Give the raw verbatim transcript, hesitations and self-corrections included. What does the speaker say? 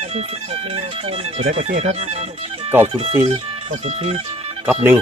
วันที่ สิบหก มีนาคม ตัวใดก็เจ๊ครับ เก้าศูนย์สี่ เก้าศูนย์สี่ กับหนึ่ง